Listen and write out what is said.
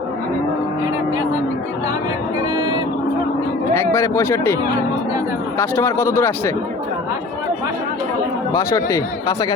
একবারে 65। কাস্টমার কত দূর আসছে? 62 কাছাকাছি।